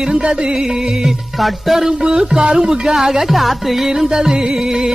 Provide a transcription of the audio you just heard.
இருந்தது, கட்டரும்பு கரும்புக்காக காத்து இருந்தது.